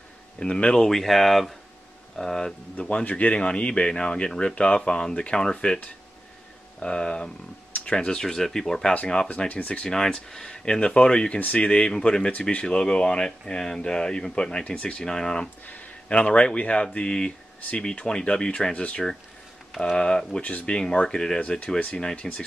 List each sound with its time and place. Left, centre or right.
0.4 s speech: centre
6.8 s speech: centre
9.5 s speech: left
9.8 s speech: centre
20.4 s speech: left
20.7 s speech: centre
21.4 s speech: left
22.2 s speech: centre